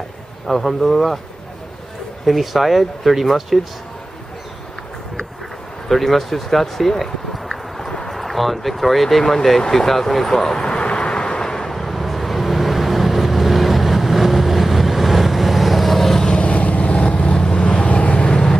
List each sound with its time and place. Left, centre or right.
0.5 s speech: centre
2.2 s speech: centre
5.9 s speech: centre
7.0 s clip-clop: centre
8.1 s speech: centre
10.6 s vehicle: left; by 16.3 s centre
16.4 s vehicle: left
16.8 s vehicle: left
17.8 s vehicle: left
18.1 s vehicle: left